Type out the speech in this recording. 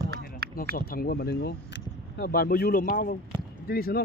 Nong sok thang wa ma ding o. Ban bo yu lo ma bo. Jini sino.